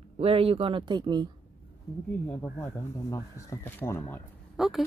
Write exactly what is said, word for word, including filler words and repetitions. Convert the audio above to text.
Where are you gonna take me? Wir gehen hier einfach weiter und dann nach, das ganz da vorne mal. Okay.